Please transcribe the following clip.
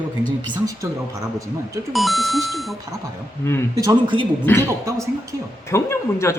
굉장히 비상식적이라고 바라보지만 저쪽에는 또 상식적이라고 바라봐요. 근데 저는 그게 뭐 문제가 없다고 생각해요. 병역 문제가.